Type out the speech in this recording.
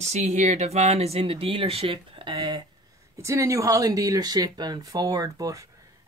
See here, the van is in the dealership. It's in a New Holland dealership and Ford, but